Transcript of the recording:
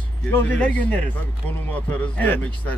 Yolcu eder göndeririz. Tabii konumu atarız. Evet. Gelmek ister.